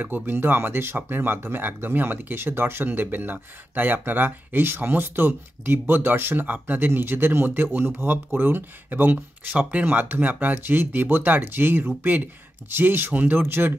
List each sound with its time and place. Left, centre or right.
0.0 s speech: right